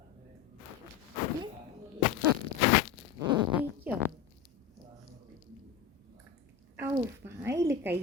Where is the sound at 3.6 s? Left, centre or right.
Centre.